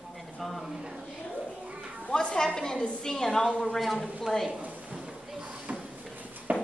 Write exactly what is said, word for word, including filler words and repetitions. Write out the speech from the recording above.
At the bottom. What's happening to sin all around the plate?